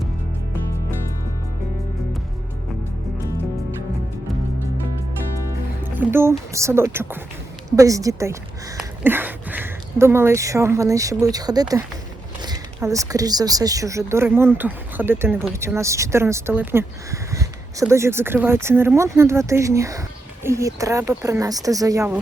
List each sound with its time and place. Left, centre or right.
5.8 s speech: right
7.8 s speech: right
9.0 s speech: right
12.8 s speech: right
14.3 s speech: right
17.1 s a sound: right
18.3 s speech: right